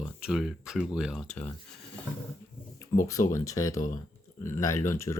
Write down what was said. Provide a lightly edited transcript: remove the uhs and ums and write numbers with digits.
줄 풀고요. 저 목소 근처에도 나일론 줄을.